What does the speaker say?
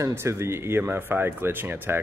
To the EMFI glitching attack